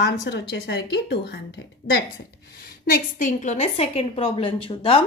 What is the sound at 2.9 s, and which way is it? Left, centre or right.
A woman's voice, left.